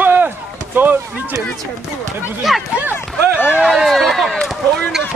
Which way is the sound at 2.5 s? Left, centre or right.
Centre.